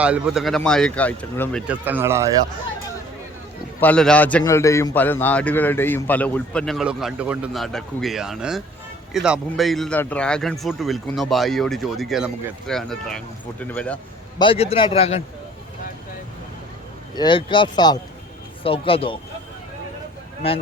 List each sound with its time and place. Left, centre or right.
0.0 s a man's voice: centre
3.8 s a man's voice: centre
14.3 s a man's voice: centre
17.2 s a man's voice: centre
20.4 s a man's voice: left